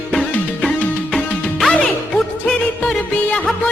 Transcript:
আরে উঠছে রে তোর বিয়া।